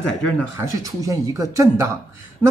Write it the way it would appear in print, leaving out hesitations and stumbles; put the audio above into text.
在这儿呢还是出现一个震荡。那。